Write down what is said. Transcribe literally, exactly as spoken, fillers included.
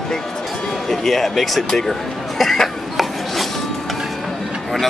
It, yeah, it makes it bigger.